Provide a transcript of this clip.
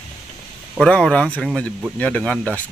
Orang-orang sering menyebutnya dengan Das.